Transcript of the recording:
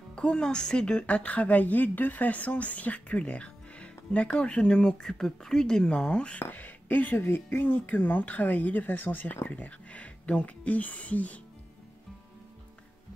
Commencer à travailler de façon circulaire. D'accord? Je ne m'occupe plus des manches et je vais uniquement travailler de façon circulaire. Donc ici,